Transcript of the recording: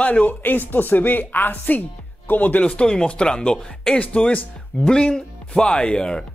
Malo, esto se ve así como te lo estoy mostrando. Esto es Blind Fire.